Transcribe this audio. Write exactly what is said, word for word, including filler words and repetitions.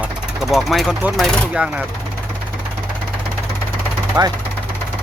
กระบอกไม้ control ไม้ทุกอย่างนะครับ ไป